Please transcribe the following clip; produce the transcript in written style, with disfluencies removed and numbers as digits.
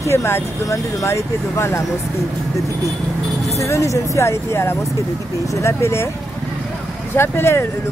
Qui m'a demandé de m'arrêter devant la mosquée de Kipé. Je suis venue, je me suis arrêtée à la mosquée de Kipé. Je l'appelais, j'appelais le